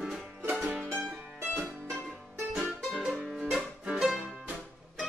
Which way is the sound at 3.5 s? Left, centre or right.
Centre.